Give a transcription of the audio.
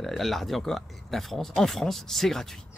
Elle l'a redit encore, la France, en France, c'est gratuit.